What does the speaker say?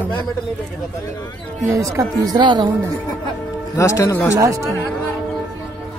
ये इसका तीसरा राउंड है। लास्ट है ना? लास्ट है।